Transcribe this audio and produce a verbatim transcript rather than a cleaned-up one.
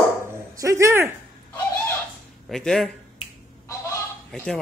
It's right there. Right there. Right there.